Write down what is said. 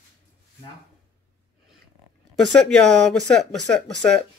Now? What's up, y'all? What's up? What's up? What's up?